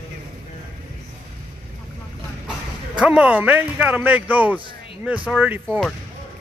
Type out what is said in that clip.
Come on, man. You got to make those. You missed already four.